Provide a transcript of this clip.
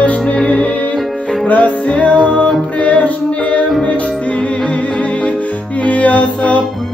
Рассеял прежние мечты, я забыл.